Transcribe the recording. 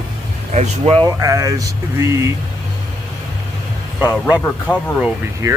as well as the rubber cover over here.